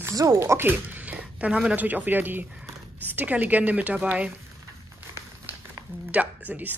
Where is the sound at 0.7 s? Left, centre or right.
Right.